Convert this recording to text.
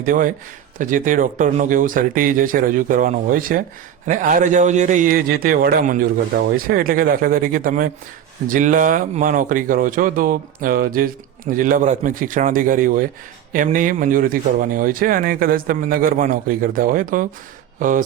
હોય તો જે તે ડૉક્ટરનો કે એવું સર્ટી જે છે રજૂ કરવાનો હોય છે. અને આ રજાઓ જે રહી એ જે તે વડા મંજૂર કરતા હોય છે. એટલે કે દાખલા તરીકે તમે જિલ્લામાં નોકરી કરો છો તો જે જિલ્લા પ્રાથમિક શિક્ષણાધિકારી હોય એમની મંજૂરીથી કરવાની હોય છે અને કદાચ તમે નગરમાં નોકરી કરતા હોય તો.